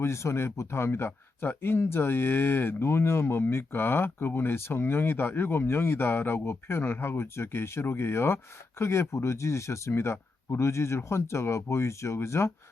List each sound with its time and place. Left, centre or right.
0.0 s speech: left
9.9 s speech: left